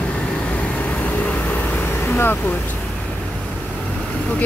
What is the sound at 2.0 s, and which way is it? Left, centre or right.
Vehicle, left.